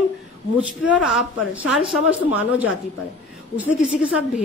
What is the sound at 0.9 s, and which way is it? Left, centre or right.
A woman's voice, centre.